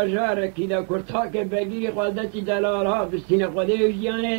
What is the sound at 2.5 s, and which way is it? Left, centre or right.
Speech, centre.